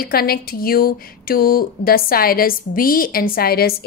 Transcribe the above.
Connect you to the Cyrus B and Cyrus.